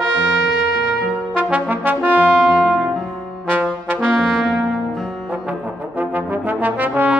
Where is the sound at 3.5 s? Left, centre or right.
Right.